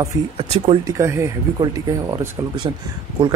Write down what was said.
काफ़ी अच्छी क्वालिटी का है, हैवी क्वालिटी का है और इसका लोकेशन कोलकाता।